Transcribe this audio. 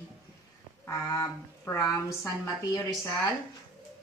From San Mateo, Rizal.